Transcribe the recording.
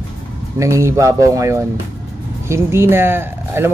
Nangingibabaw ngayon. Hindi na, alam mo,